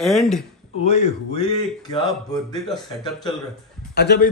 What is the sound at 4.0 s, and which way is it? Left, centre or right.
Speech, left.